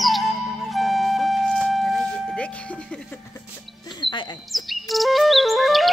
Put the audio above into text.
आप आवाज़ को है ना, ये देख। आए आए।